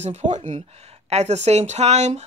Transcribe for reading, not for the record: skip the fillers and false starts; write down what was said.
Important. At the same time,